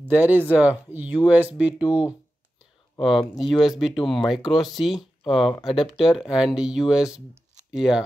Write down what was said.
There is a USB to micro C adapter and USB. Yeah,